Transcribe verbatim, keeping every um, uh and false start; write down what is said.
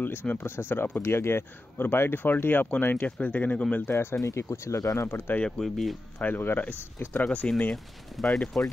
इसमें प्रोसेसर आपको दिया गया है और बाय डिफ़ॉल्ट ही आपको ninety F P S देखने को मिलता है। ऐसा नहीं कि कुछ लगाना पड़ता है या कोई भी फाइल वगैरह, इस इस तरह का सीन नहीं है। By default.